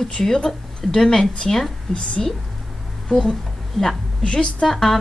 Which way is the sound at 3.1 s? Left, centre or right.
Centre.